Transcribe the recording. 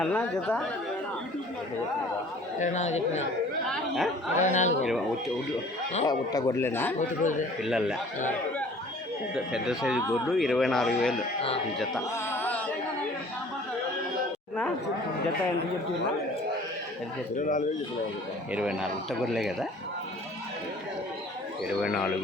అన్న జత? 24 చెప్పిన. ఆ? 24. ఉత్త గొర్రెలేనా? ఒకటి గొర్రె. పిల్లల్లా? పెద్ద పెద్ద సైజు గొర్రెలు 24,000 జత. అన్నా, జత ఎంత చెప్తున్నా? ఎంత చెప్తున్నా? 24,000 చెప్పినా. 24. ఉత్త గొర్రెలే కదా? 24.